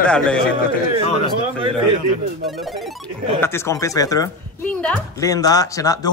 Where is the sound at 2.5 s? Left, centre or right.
Centre.